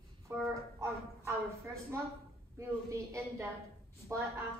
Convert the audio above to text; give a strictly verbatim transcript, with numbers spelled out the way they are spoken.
For our, our first month, we will be in debt, but after.